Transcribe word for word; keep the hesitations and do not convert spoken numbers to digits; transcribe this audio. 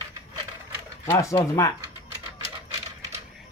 啊，说什么？